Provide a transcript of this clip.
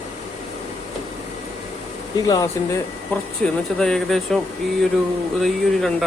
ഈ ഗ്ലാസിന്റെ കുറച്ച് എന്ന് വെച്ചാൽ ഏകദേശം ഈ ഒരു 2.